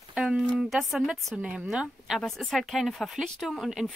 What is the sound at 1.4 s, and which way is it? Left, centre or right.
Speech, centre.